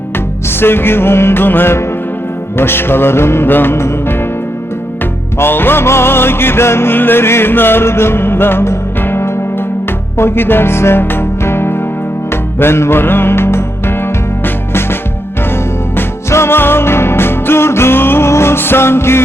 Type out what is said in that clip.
Sevgi umdun hep başkalarından. Ağlama gidenlerin ardından. O giderse ben varım. Zaman durdu sanki.